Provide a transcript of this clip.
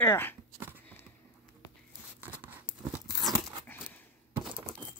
Ugh.